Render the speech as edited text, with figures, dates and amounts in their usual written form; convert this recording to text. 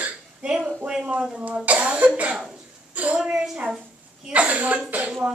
They weigh more than 1,000 pounds. Polar bears have huge 1 foot long.